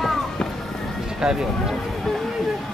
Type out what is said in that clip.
帰るよ。